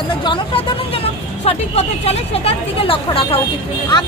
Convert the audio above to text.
জনসাধারণ যেন সঠিক পথে চলে সেটার দিকে লক্ষ্য রাখা উচিত।